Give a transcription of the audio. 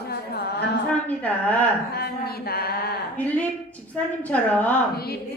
감사합니다. 감사합니다. 빌립 집사님처럼 빌립.